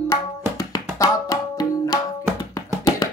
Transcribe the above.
ता ता।